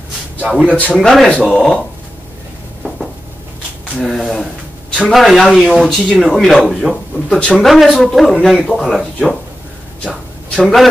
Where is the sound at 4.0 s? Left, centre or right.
Centre.